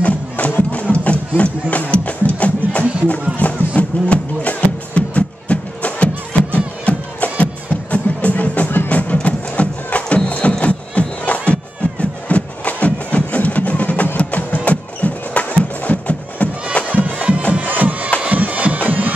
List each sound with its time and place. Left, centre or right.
0.0 s music: left
16.8 s bagpipes: right
17.8 s music: right